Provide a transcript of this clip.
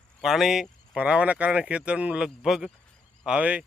પાણી ભરાવાના કારણે ખેતરનું લગભગ હવે.